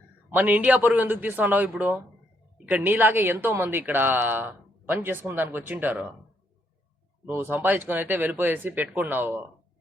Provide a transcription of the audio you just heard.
మన ఇండియా పరువు ఎందుకు తీస్తున్నావు ఇప్పుడు? ఇక్కడ నీలాగే ఎంతో మంది ఇక్కడ పని చేసుకున్న దానికి వచ్చింటారు. నువ్వు సంపాదించుకొని అయితే వెళ్ళిపోయేసి పెట్టుకున్నావు.